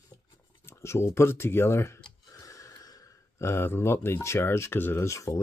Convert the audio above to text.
So we'll put it together. It'll not need charge because it is fully